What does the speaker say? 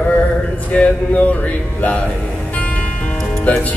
Words get no reply. But